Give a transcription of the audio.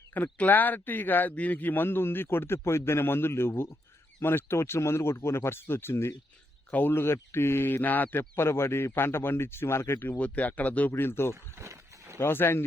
కానీ క్లారిటీగా దీనికి ఈ మందు ఉంది, కొడితే పోయిద్దనే మందులు లేవు. మన ఇష్టం వచ్చిన మందులు కొట్టుకునే పరిస్థితి వచ్చింది. కౌలు కట్టి నా తెప్పలు పడి పంట పండించి మార్కెట్కి పోతే అక్కడ దోపిడీలతో వ్యవసాయం.